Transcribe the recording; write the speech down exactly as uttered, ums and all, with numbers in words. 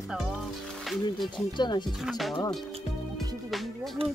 오늘도 진짜 날씨 좋죠? 비도 너무 좋아.